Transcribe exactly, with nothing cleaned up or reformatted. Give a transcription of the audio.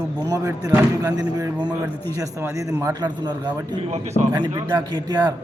బొమ్మ పెడితే, రాజీవ్ గాంధీని బొమ్మ పెడితే తీసేస్తాం, అది ఇది మాట్లాడుతున్నారు కాబట్టి. కానీ బిడ్డ కేటీఆర్.